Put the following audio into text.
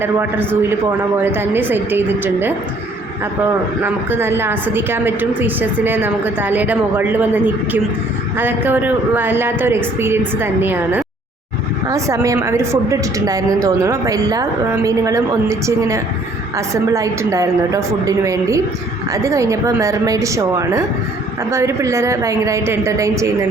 Under water സൂവിൽ പോണ പോലെ തന്നെ സെറ്റ് ചെയ്തിട്ടുണ്ട്. അപ്പോൾ നമുക്ക് നല്ല ആസ്വദിക്കാൻ പറ്റും ഫിഷസിനെ. നമുക്ക് തലയുടെ മുകളിൽ വന്ന് നിൽക്കും. അതൊക്കെ ഒരു വല്ലാത്തൊരു എക്സ്പീരിയൻസ് തന്നെയാണ്. ആ സമയം അവർ ഫുഡ് ഇട്ടിട്ടുണ്ടായിരുന്നു എന്ന് തോന്നുന്നു. അപ്പോൾ എല്ലാ മീനുകളും ഒന്നിച്ചിങ്ങനെ അസംബിൾ ആയിട്ടുണ്ടായിരുന്നു കേട്ടോ ഫുഡിന് വേണ്ടി. അത് കഴിഞ്ഞപ്പോൾ മെർമെയ്ഡ് ഷോ ആണ്. അപ്പോൾ അവർ പിള്ളേരെ ഭയങ്കരമായിട്ട് എന്റർടൈൻ ചെയ്യുന്നുണ്ട്.